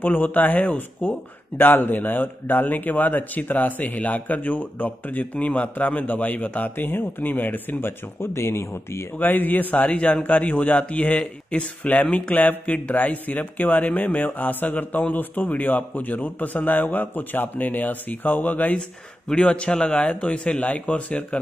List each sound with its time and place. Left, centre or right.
0.0 s a man's voice: left
1.6 s a man's voice: left
6.8 s speech: left
7.8 s speech: left
9.2 s a man's voice: left
13.0 s a man's voice: left
18.8 s speech: left